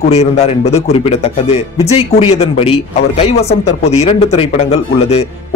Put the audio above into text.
கூறியிருந்தார் என்பது குறிப்பிடத்தக்கது. விஜய் கூறியதன்படி அவர் கைவசம் தற்போது 2 திரைப்படங்கள் உள்ளது.